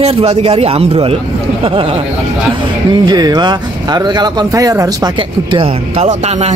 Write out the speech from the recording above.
2-3 hari ambrol. Nggih, Pak. Harus kalau konveyor harus pakai gudang. Kalau tanah.